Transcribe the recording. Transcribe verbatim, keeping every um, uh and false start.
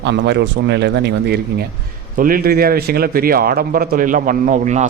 அந்த மாதிரி ஒரு சூழ்நிலையில தான் நீங்கள் வந்து இருக்கீங்க. தொழில் ரீதியான விஷயங்களை பெரிய ஆடம்பர தொழிலெலாம் பண்ணணும் அப்படின்லாம்.